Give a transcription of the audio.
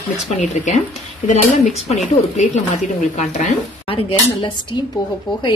Mix பண்ணிட்டு இருக்கேன். இதை நல்லா மிக்ஸ் பண்ணிட்டு ஒரு பிளேட்ல மாத்திட்டு உங்களுக்கு காட்டுறேன். பாருங்க, நல்லா ஸ்டீம் போக போக.